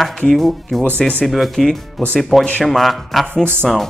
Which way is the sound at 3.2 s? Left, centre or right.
Centre.